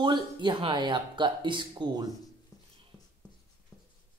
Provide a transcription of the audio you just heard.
यहाँ है आपका स्कूल।